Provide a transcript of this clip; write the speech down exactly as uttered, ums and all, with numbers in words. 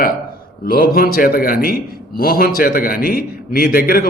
లోభం చేత గాని మోహం చేత గాని నీ దగ్గరకు.